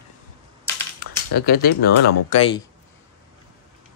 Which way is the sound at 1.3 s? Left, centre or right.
Left.